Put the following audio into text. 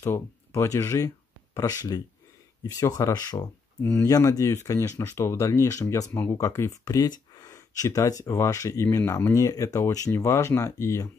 Что платежи прошли и все хорошо. Я надеюсь, конечно, что в дальнейшем я смогу, как и впредь, читать ваши имена. Мне это очень важно, и